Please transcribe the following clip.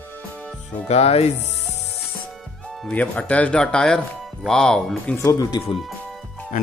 So guys, we have attached our tire. Wow, looking so beautiful. And